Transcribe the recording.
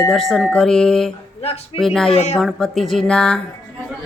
દર્શન કરીએ વિનાયક ગણપતિજીના.